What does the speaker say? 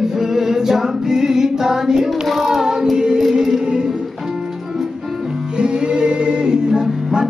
Tsy ampitany ho any. Hira.